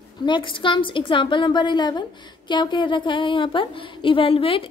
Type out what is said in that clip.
Next comes example number 11। क्या कह रखा है यहाँ पर, इवेलुएट।